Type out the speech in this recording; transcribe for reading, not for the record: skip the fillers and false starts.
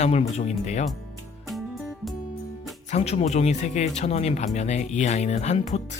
나물 모종인데요. 상추 모종이 3개에 1,000원인 반면에 이 아이는 한 포트.